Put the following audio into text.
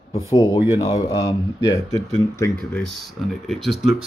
Before, you know, yeah, didn't think of this, and it just looks